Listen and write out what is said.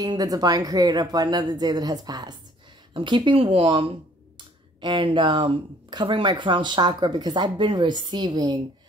The Divine Creator for another day that has passed. I'm keeping warm and covering my crown chakra because I've been receiving.